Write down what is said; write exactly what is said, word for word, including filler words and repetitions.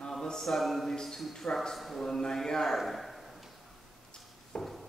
All of a sudden, these two trucks pull in my yard.